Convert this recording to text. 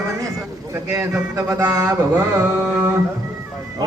सखे सप्तपदा भव.